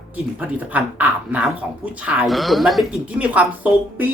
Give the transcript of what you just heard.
กลิ่นผลิตภัณฑ์อาบน้ำของผู้ชายทุกคนมันเป็นกลิ่นที่มีความ soapy.